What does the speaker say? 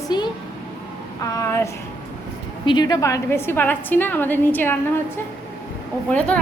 আর ভিডিওটা বেশি বাড়াচ্ছি না, আমাদের নিচে রান্না হচ্ছে, ওপরে তো।